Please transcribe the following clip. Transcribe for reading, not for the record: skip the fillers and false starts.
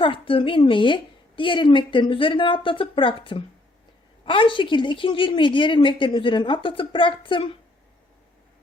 Çıkarttığım ilmeği diğer ilmeklerin üzerinden atlatıp bıraktım. Aynı şekilde ikinci ilmeği diğer ilmeklerin üzerinden atlatıp bıraktım.